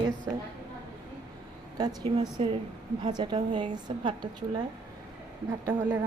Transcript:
গেছে, কাচকি মাছের ভাজাটা হয়ে গেছে। ভাতটা চুলায়, ভাতটা হলে।